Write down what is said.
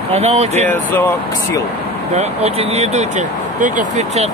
Она очень... Дезоксил. Да, очень ядучая. Только в перчатках.